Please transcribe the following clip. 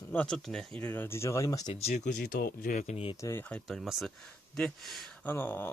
まあちょっとね、いろいろ事情がありまして、19時と条約に入れて入っております。で、